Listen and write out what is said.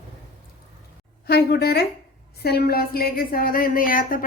Hi കൂട്ടുകാരെ, സെൽം ബ്ലോസിലേക്ക് സ്വാഗതം. ഇന്ന്.